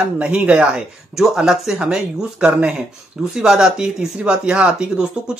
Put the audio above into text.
नहीं गया है जो अलग से हमें यूज करने हैं। दूसरी बात आती है, तीसरी बात यह आती है कि दोस्तों कुछ